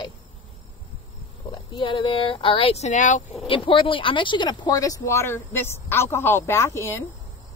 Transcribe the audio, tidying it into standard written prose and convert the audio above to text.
Pull that bee out of there. All right, so now, importantly, I'm actually gonna pour this water, this alcohol back in.